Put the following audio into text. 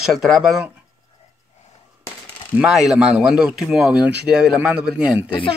Lascia il trapano. Mai la mano, quando ti muovi non ci devi avere la mano per niente.